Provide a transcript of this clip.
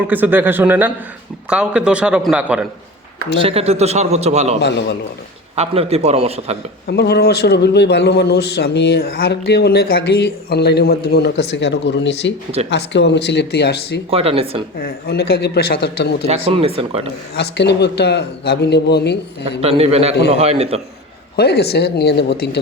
কিছু দেখে শুনে নেন, কাউকে দোষারোপ না করেন, সেক্ষেত্রে তো সর্বোচ্চ ভালো হবে। ভালো ভালো ভালো। আপনার কি পরামর্শ থাকবে? আমার পরামর্শ, রবিল ভাই ভালো মানুষ। আমি আগে অনেক আগেই অনলাইনের মাধ্যমে ওনার কাছ থেকে আরও গরু নিয়েছি। আজকেও আমি সিলেট থেকে আসছি। কয়টা নিচ্ছেন? হ্যাঁ, অনেক আগে প্রায় 7-8টার মতো নিয়েছি। এখন নিচ্ছেন কয়টা? আজকে নেবো একটা গাভী নেবো আমি। একটা নেবেন, এখনো হয়নি তো? হয়ে গেছে, নিয়ে নেবো তিনটা।